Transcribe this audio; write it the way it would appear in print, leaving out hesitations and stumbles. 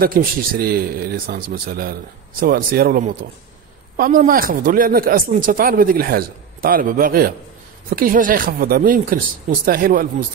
كيمشي يشري l'essence مثلا، سواء سيارة ولا موتور، عمره ما يخفضوا، لأنك أصلا انت طالب هذيك الحاجة، طالبه باغيها، فكيفاش غيخفضها؟ ما يمكنش، مستحيل وألف مستحيل.